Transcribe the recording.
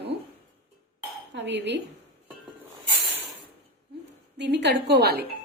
అవి ఇవి దీన్ని కడుక్కోవాలి.